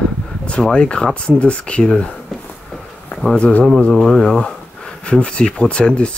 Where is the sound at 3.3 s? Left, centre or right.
Left.